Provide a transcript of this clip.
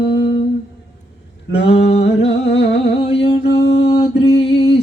Narayanadri.